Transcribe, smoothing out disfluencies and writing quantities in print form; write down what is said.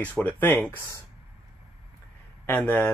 What it thinks, and then.